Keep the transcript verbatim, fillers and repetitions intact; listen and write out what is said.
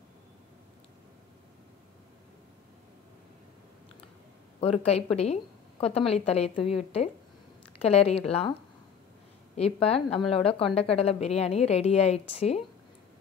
ஒரு கைப்பிடி கொத்தமல்லி தலையை தூவி விட்டு கிளறிடலாம். இப்போ நம்மளோட கொண்டக்கடலை பிரியாணி ரெடி ஆயிடுச்சு.